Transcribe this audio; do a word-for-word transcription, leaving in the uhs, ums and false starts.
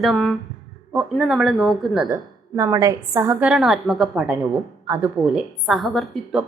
ഓ, ഇന്ന് നമ്മൾ നോക്കുന്നത് നമ്മുടെ സഹകരണാത്മക പഠനവും അതുപോലെ സഹവർത്തിത്വ.